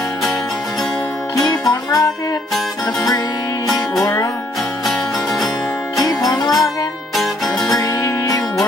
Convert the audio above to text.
Keep on rocking in the free world. Keep on rocking in the free world.